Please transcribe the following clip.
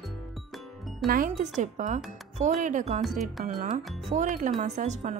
Ninth ஸ்டெப்பாக ஃபோர்ஹெட்டை concentrate பண்ணலாம். ஃபோர்ஹெட்டில் massage பண்ணும்.